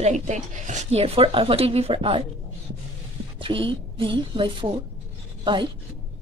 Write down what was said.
Write that here for r, what will be for r? 3v by 4 pi.